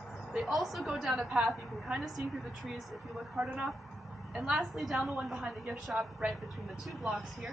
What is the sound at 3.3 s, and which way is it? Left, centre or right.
Speech, centre.